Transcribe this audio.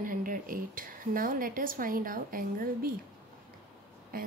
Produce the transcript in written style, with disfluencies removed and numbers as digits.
108. Now let us find out angle B.